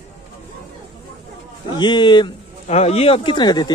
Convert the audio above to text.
ये, हाँ, ये आप कितने का देते हैं?